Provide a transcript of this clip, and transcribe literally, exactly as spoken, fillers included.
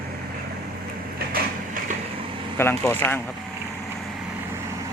กำลังก่อสร้างครับ